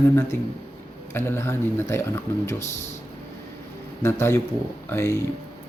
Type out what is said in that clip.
Nating alalahanin na tayo anak ng Diyos. Na tayo po ay